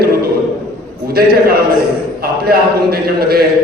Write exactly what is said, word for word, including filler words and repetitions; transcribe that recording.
नेतृत्व उद्याच्या काळामध्ये आपल्या हातून त्याच्यामध्ये.